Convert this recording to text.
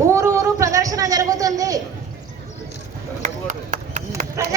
ఊరు ఊరు ప్రదర్శన జరుగుతుంది.